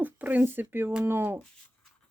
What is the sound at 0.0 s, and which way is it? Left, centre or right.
Speech, right.